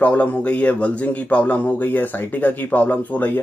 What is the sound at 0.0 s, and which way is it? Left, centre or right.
A man's voice, left.